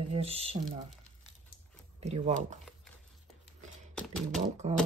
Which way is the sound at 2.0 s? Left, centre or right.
Centre.